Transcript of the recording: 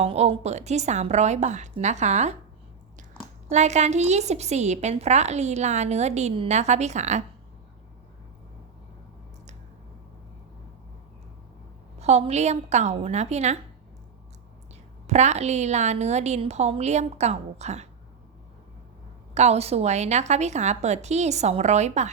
องค์เปิดที่ 300 บาทนะคะ รายการที่ 24 เป็นพระลีลาเนื้อดินนะคะพี่ขา พร้อมเลี่ยมเก่านะพี่นะ พระลีลาเนื้อดินพร้อมเลี่ยมเก่าค่ะ เก่าสวยนะคะพี่ขาเปิดที่ 200 บาท